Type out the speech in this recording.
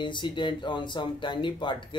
Incident on some tiny particle.